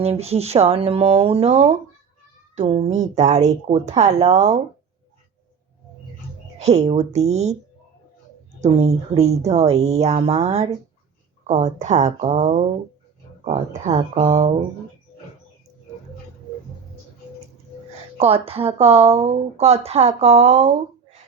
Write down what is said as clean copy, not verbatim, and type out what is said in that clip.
ভীষণ মৌন, তুমি তারে কোথা লও? হে অতীত, তুমি হৃদয়ে আমার কথা কও, কথা কও, কথা কও, কথা কও।